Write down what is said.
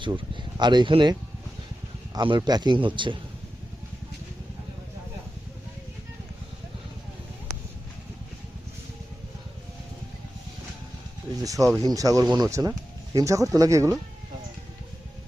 প্রচুর। আর এখানে আমের প্যাকিং হচ্ছে। এই যে সব হিমসাগর মনে হচ্ছে না? হিমসাগর তো নাকি এগুলো?